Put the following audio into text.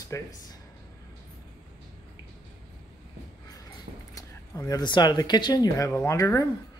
Space. On the other side of the kitchen, you have a laundry room.